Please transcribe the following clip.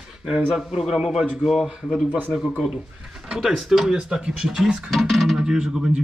zaprogramować go według własnego kodu. Tutaj z tyłu jest taki przycisk, mam nadzieję, że go będzie